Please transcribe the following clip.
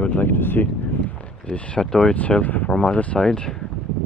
I would like to see this chateau itself from other side.